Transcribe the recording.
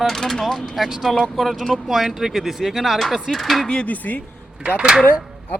জন্য extra lock করার জন্য পয়েন্ট রেখে দিছি। এখানে আরেকটা সিট কিনে দিয়ে দিছি যাতে করে।